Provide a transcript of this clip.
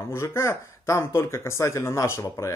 Мужика, там только касательно нашего проекта.